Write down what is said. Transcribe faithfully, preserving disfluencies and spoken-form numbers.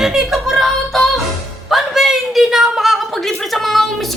Dito, Burauto! Paano ba hindi na ako makakapaglibre sa mga homies?